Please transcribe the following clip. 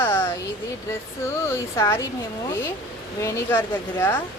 ఇది డ్రెస్సు, ఈ సారీ మేము వేణి గారి దగ్గర.